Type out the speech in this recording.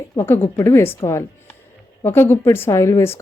ఒక గుప్పెడు వేసుకోవాలి. ఒక గుప్పెడు సాయిల్.